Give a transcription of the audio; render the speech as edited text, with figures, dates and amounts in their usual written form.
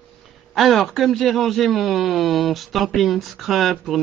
Alors, comme j'ai rangé mon Stampin' Scrub pour